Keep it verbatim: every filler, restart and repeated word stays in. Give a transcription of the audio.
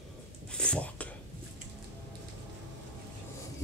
Fuck.